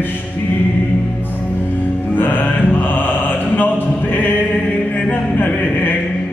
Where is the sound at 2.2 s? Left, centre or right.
Left.